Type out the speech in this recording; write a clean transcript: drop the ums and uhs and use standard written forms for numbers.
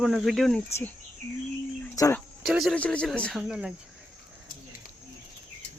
Video নিচ্ছি। চলো চলো চলো চলো চলো। সুন্দর লাগছে।